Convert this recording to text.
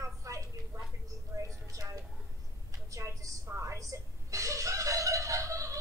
Fight and do weapon relays, which I despise.